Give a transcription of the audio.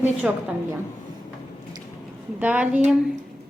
Ничок там є. Далі.